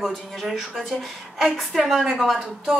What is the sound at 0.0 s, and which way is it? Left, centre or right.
A woman's voice, centre.